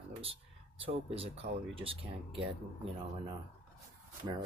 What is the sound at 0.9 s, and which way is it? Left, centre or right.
Speech, right.